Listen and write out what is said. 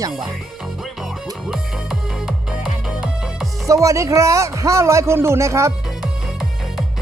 อย่างวะ สวัสดีครับ 500 คนดูนะครับ